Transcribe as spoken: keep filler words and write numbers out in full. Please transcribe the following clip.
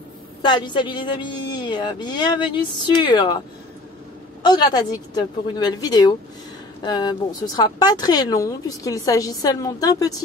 Salut, salut les amis, bienvenue sur Ogratadict pour une nouvelle vidéo. Euh, bon, ce sera pas très long puisqu'il s'agit seulement d'un petit